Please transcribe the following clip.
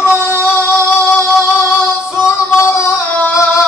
اولسون بالا.